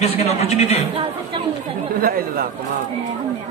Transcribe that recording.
Missing an opportunity.